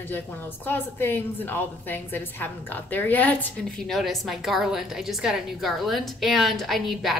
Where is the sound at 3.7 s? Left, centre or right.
Centre.